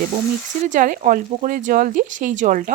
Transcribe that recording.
দেবো। মিক্সির জারে অল্প করে জল দিয়ে সেই জলটা।